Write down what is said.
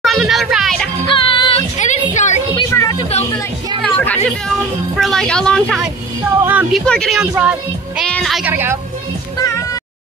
On another ride. And it's dark. We forgot to film for like 4 hours. We forgot to film for like a long time. So people are getting on the ride, and I gotta go. Bye.